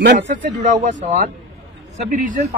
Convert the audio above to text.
सियासत से जुड़ा हुआ सवाल सभी रीजनल।